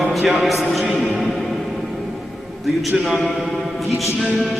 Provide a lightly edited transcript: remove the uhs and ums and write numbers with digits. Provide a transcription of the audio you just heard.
Життя і служіння, даючи нам вічне.